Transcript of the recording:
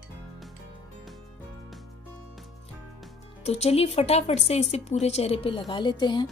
तो चलिए फटाफट से इसे पूरे चेहरे पे लगा लेते हैं।